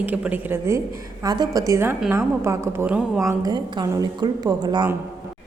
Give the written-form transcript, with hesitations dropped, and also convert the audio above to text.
அழைக்கப்படுகிறது. அதை பற்றி தான் நாம் பார்க்க போகிறோம். வாங்க காணொளிக்குள் போகலாம்.